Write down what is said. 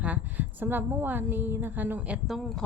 สำหรับเมื่อวานนี้นะคะน้องแอดต้องขอ